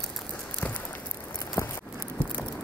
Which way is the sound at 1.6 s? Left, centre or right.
Left.